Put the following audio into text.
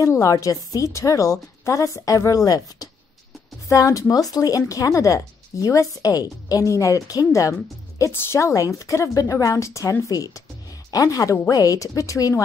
Largest sea turtle that has ever lived. Found mostly in Canada, USA, and United Kingdom, its shell length could have been around 10 feet and had a weight between